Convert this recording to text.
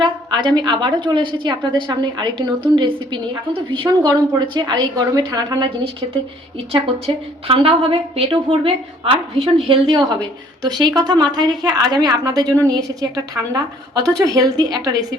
আজ আমি আবারও চলে এসেছি আপনাদের সামনে আরেকটি নতুন রেসিপি নিয়ে। এখন তো ভীষণ গরম পড়েছে, আর এই গরমে ঠান্ডা ঠান্ডা জিনিস খেতে ইচ্ছা করছে। ঠান্ডাও হবে, পেটও ভরবে, আর ভীষণ হেলদিও হবে। তো সেই কথা মাথায় রেখে আজ আমি আপনাদের জন্য নিয়ে এসেছি একটা ঠান্ডা অথচ হেলদি একটা রেসিপি।